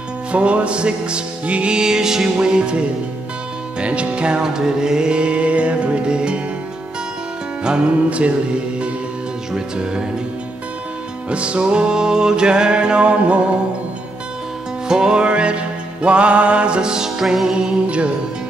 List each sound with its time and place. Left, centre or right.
0.3 s music: right
7.6 s music: right
9.5 s speech: centre
11.2 s music: right
14.9 s music: centre